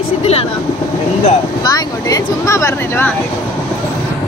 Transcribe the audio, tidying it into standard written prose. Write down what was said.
ദേഷ്യത്തിലാണോ? എന്താ? വാ ഇങ്ങോട്ട്, ഞാൻ ചുമ്മാ പറഞ്ഞല്ലോ, വാ.